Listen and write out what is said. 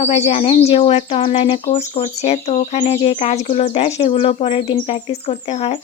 সবাই জানেন যে ও একটা অনলাইনে কোর্স করছে, তো ওখানে যে কাজগুলো দেয় সেগুলো পরের দিন প্র্যাকটিস করতে হয়।